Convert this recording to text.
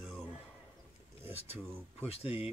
Do is to push the